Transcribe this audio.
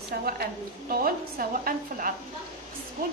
سواء في الطول سواء في العرض. خصكم.